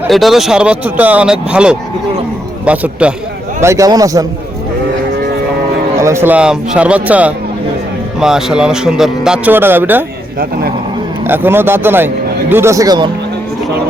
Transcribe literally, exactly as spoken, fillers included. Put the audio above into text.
এটারও সার বাছুরটা অনেক ভালো বাছুরটা। ভাই কেমন আছেন? ওয়ালাইকুম সালাম। সার বাচ্চা মাশাআল্লাহ অনেক সুন্দর। দাঁত চোয়াটা গাবিটা এখনো দাঁতে নাই। দুধ আছে কেমন?